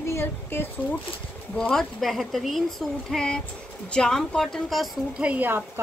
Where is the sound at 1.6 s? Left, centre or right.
Centre.